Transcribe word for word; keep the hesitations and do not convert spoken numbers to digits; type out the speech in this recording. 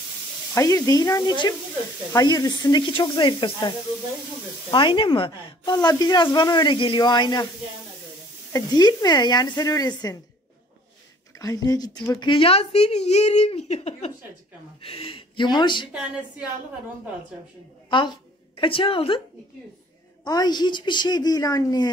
Hayır değil anneciğim. Hayır, üstündeki çok zayıf göster. Ayna mı? Vallahi biraz bana öyle geliyor ayna. Ha, değil mi? Yani sen öylesin. Bak aynaya gitti bakıyor. Ya seni yerim ya. Yumuşacık ama. Yumuş. Bir tane siyahlı var, onu da alacağım şimdi. Al. Kaça aldın? iki yüz. Ay hiçbir şey değil anne.